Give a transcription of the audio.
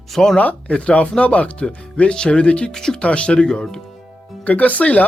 Sonra etrafına baktı ve çevredeki küçük taşları gördü. Gagasıyla